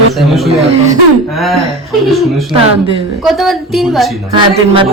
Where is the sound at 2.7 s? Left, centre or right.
Right.